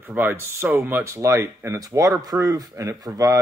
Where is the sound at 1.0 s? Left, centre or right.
Right.